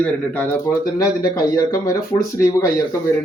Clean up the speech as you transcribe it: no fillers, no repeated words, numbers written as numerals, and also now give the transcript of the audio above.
വരുന്നുണ്ട് കേട്ടോ. അതേപോലെ തന്നെ അതിന്റെ കയ്യിറക്കം വരെ ഫുൾ സ്ലീവ് കയ്യിറക്കം വരുന്നുണ്ട്.